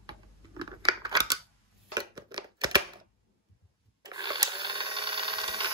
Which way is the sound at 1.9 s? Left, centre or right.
Centre.